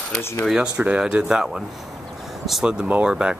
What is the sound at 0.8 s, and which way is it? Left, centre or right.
Speech, centre.